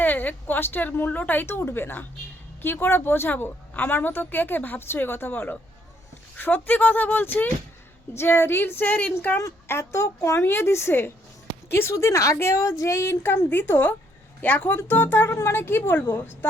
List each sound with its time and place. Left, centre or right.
0.0 s a woman's voice: left
9.6 s a woman's voice: left